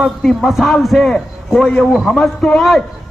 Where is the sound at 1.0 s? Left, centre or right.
Centre.